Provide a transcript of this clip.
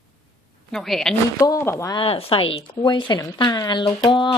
โอเค อันนี้ก็แบบว่าใส่กล้วยใส่น้ำตาล แล้วก็